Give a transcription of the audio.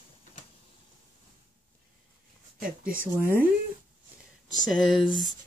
Have this one. It says,